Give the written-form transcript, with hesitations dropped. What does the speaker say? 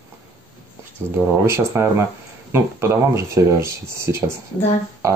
Что здорово. Вы сейчас, наверное, ну, по домам же все вяжете сейчас. Да. А